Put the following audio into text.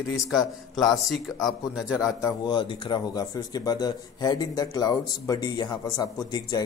Series का classic आपको नजर आता हुआ दिख रहा होगा। फिर उसके बाद head in the clouds buddy यहाँ पर आपको दिख जाएगा।